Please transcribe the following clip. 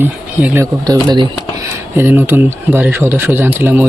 এগুলো কবুতরগুলো দেখি, এই যে নতুন বাড়ির সদস্য জানছিলাম।